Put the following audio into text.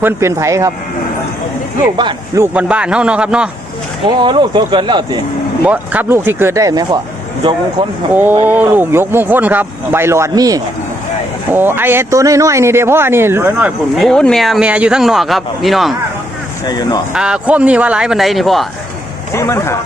เพิ่นเป็นไผครับ ลูกบ้าน ลูกบ้านๆเฮาเนาะครับเนาะ โอ้ลูกตัวเกิดแล้วติ บ่ครับลูกที่เกิดได้ไหมพ่อ ยกมงคล โอ้ลูกยกมงคลครับ ใบหลอดมีโอ้ไอตัวน้อยๆนี่เด้พ่อนี่ น้อยๆพุ่น บูนแม่อยู่ทั้งนอกครับพี่น้อง แม่อยู่นอก โคมนี่ว่าหลายบันไดนี่พ่อ 45,000